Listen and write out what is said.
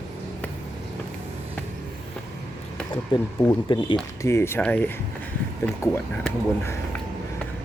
ก็เป็นปูนเป็นอิฐที่ใช้ เป็นกรวดนะข้างบน